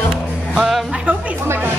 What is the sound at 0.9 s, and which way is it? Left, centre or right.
Speech, right.